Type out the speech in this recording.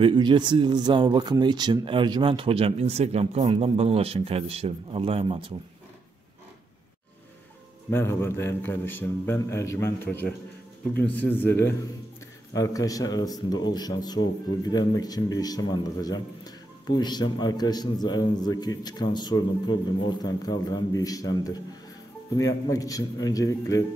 Ve ücretsiz yıldızname bakımı için Ercüment Hocam Instagram kanalından bana ulaşın kardeşlerim. Allah'a emanet olun. Merhaba değerli kardeşlerim, ben Ercüment Hoca. Bugün sizlere arkadaşlar arasında oluşan soğukluğu gidermek için bir işlem anlatacağım. Bu işlem arkadaşınızla aranızdaki çıkan sorunu, problemi ortadan kaldıran bir işlemdir. Bunu yapmak için öncelikle